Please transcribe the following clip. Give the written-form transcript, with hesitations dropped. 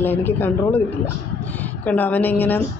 എനിക്ക് കൺട്രോൾ കിട്ടില്ല. കണ്ടോ, അവനിങ്ങനെ.